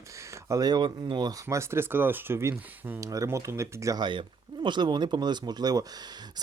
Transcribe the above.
Але ну, майстри сказали, що він ремонту не підлягає. Можливо, вони помилились, можливо,